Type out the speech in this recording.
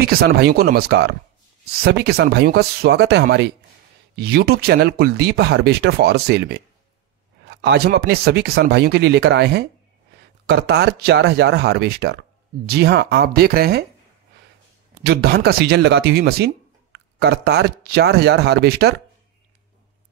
किसान भाइयों को नमस्कार। सभी किसान भाइयों का स्वागत है हमारे YouTube channel Kuldeep harvester for sale में। आज हम अपने सभी किसान भाइयों के लिए लेकर आए हैं करतार 4000 हार्वेस्टर। जी हां, आप देख रहे हैं जो धान का सीजन लगाती हुई मशीन करतार 4000 हार्वेस्टर।